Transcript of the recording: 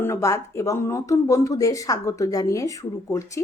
ধন্যবাদ এবং নতুন বন্ধুদের স্বাগত জানিয়ে শুরু করছি।